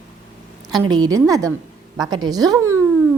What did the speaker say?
അങ്ങോട്ട് ഇരുന്നതും ബക്കറ്റ്.